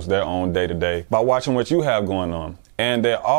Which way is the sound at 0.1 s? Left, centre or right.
Centre.